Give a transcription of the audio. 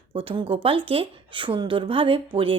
প্রথম গোপালকে সুন্দরভাবে পরিয়ে।